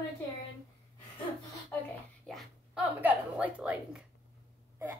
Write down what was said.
Karen. Okay, yeah. Oh my god, I don't like the lighting.